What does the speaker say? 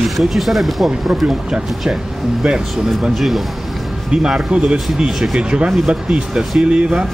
E ci sarebbe poi proprio, cioè c'è un verso nel Vangelo di Marco dove si dice che Giovanni Battista si eleva.